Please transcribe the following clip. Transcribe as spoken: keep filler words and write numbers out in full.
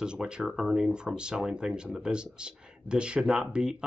What you're earning from selling things in the business. This should not be